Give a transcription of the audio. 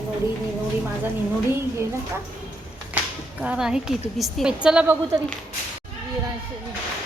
निनोडी निनोडी, माझा निनोडी गेला का? कार आहे की इथे दिसते. चला बघू तरी. वीरांश.